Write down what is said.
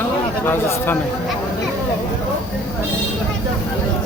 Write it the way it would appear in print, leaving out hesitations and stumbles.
রাজস্থানে।